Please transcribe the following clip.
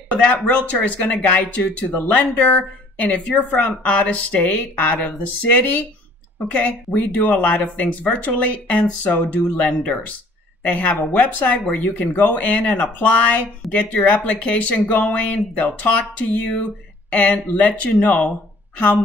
That realtor is going to guide you to the lender. And if you're from out of state, out of the city, okay, we do a lot of things virtually, and so do lenders. They have a website where you can go in and apply, get your application going. They'll talk to you and let you know how